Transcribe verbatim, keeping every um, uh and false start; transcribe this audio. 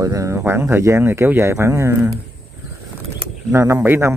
Khoảng thời gian này kéo dài khoảng năm bảy năm.